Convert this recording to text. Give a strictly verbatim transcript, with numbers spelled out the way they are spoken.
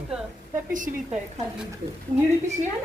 त्या पिशवीत आहे खाली इथे. निळी पिशवी आहे.